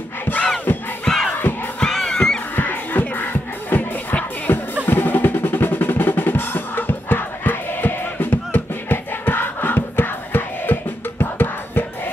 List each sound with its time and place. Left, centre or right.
0.3 s battle cry: left
1.0 s crowd: centre
1.8 s music: centre
2.5 s music: left
4.8 s drum roll: left